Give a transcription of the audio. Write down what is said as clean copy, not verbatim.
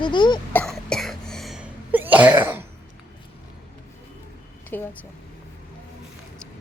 দিদি। ঠিক আছে।